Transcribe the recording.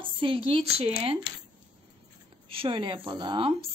Silgi için şöyle yapalım.